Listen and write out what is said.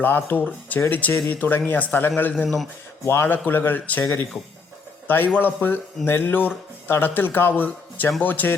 ബ്ലാത്തൂർ, ചേടിച്ചേരി തുടങ്ങിയ സ്ഥലങ്ങളിൽ നിന്നും വാഴക്കുലകൾ ശേഖരിക്കും. തൈവളപ്പ്, നെല്ലൂർ, തടത്തിൽക്കാവ്, ചെമ്പോച്ചേരി.